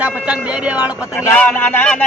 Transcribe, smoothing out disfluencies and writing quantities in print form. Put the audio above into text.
50 બે બે વાળો પતંગ. ના ના ના.